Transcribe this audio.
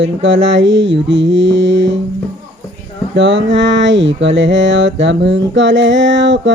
นก็ไหลอยู่ดี ร้องไห้ก็แล้ว ตำหึงก็แล้ว ก็